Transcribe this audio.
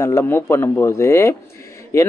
Move பண்ணும்போது என்ன?